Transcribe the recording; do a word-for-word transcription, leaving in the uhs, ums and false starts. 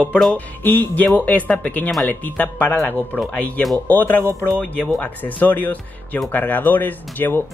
GoPro y llevo esta pequeña maletita para la GoPro. Ahí llevo otra GoPro, llevo accesorios, llevo cargadores, llevo